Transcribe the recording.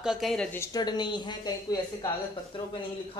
आपका कहीं रजिस्टर्ड नहीं है, कहीं कोई ऐसे कागज पत्रों पे नहीं लिखा।